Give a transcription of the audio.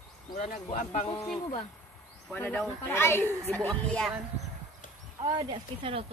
Mura nagkuan pang Post nimo ba? Kuan na daw. Ay, gibuak ni kuan. Oh, di kita raw.